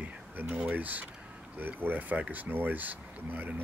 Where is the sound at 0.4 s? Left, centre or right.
Right.